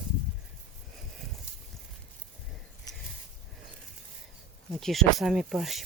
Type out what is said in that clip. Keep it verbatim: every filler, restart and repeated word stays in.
Ну, ті, що самі перші.